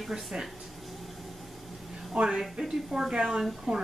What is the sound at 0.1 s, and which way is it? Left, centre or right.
Speech, centre.